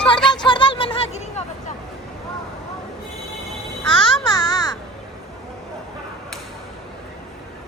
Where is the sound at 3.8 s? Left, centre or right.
Centre.